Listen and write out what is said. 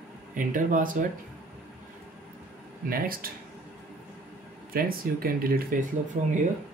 Enter password. Next. Friends, you can delete Facelock from here.